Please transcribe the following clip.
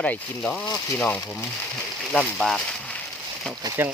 ได้กินดอกพี่น้องผม ลำบาก เฮาก็จั่ง